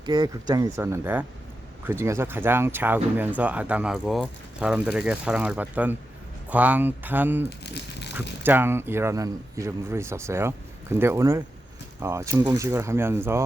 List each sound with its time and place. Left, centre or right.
0.0 s speech: centre
7.6 s crumpling: left
8.4 s speech: centre